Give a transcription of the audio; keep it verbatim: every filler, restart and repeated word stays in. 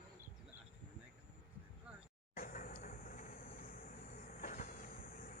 ಇಲ್ಲ, ಅಷ್ಟು.